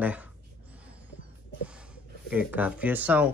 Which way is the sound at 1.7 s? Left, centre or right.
Centre.